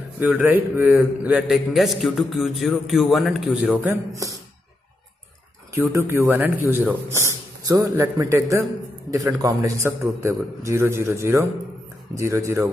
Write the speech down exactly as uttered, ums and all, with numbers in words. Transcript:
We will write, we, we are taking as Q two, Q zero, Q one and Q zero. Okay, Q two, Q one and Q zero. So let me take the different combinations of truth table: zero zero zero, zero zero.